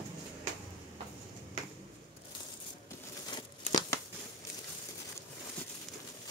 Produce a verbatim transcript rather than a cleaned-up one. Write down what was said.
(no speech)